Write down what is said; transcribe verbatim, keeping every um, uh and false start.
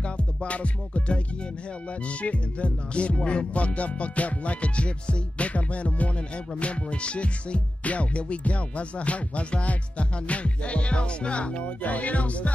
Out the bottle, smoke a dikey, inhale that shit, and then I swallow. Get Real fucked up, fucked up like a gypsy. Wake up in the morning and remembering shit, see? Yo, here we go, as a hoe, as I asked her her name. Hey, you don't stop. Hey, you don't stop.